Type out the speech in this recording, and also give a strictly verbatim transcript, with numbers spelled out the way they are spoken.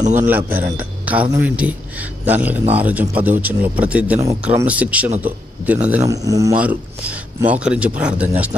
కనుగొనలేకపోయారంట. కారణం ఏంటి? దాని ఆరోగ్యం పదవచనంలో ప్రతి దినము క్రమశిక్షణతో దినదినం ముమ్మారు మోకరించి ప్రార్థన చేస్తున్నారు.